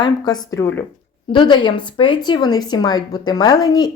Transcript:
В кастрюлю. Додаємо спеції, вони всі мають бути мелені.